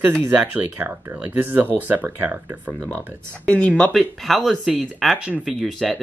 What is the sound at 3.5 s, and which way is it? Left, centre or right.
Speech, centre.